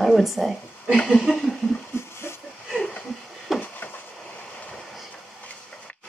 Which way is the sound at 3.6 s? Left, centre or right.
Left.